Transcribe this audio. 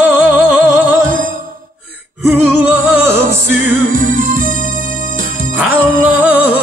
Who loves you? I love.